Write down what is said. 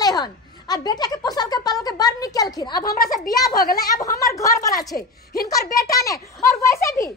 हन। अब बेटा के पोसल के पालल के बड़ नीक केलखिन, अब हमरा से बियाह भ गेलै, अब हमर घर वाला छै, हिनकर बेटा ने। और वैसे भी।